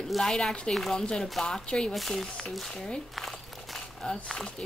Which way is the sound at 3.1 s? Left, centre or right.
Centre.